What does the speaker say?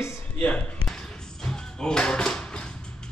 Yeah. Oh.